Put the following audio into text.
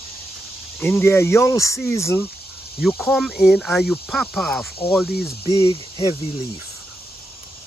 In their young season, you come in and you pop off all these big heavy leaf.